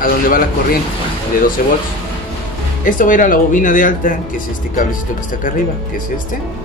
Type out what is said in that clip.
A donde va la corriente de 12 volts. Esto va a ir a la bobina de alta, que es este cablecito que está acá arriba, que es este.